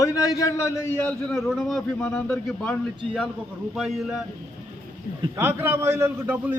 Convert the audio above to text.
పోయిన 5 ఏళ్లలో ఇవ్వాల్సిన రుణమాఫీ మనందరికీ బాండ్లు ఇచ్చి ఇవాళకు ఒక రూపాయి ఇలా. డ్వాక్రా మహిళలకు డబ్బులు.